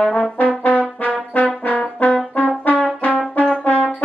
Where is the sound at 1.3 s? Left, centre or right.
Left.